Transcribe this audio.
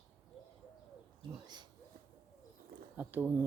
Ось. А то воно.